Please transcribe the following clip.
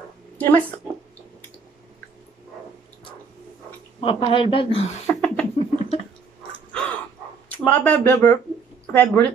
Mas Makapa-high blood. Maka-favorite.